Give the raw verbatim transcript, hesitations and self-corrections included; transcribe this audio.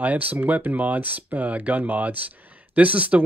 I have some weapon mods, uh, gun mods. This is the